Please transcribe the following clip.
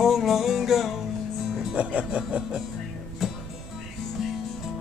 Long, long gone.